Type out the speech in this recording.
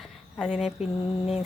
അതിനെ പിന്നെയും.